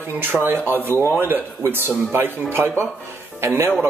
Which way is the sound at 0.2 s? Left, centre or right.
Right.